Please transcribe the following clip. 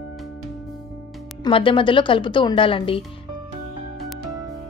మధ్య మధ్యలో కలుపుతూ ఉండాలండి.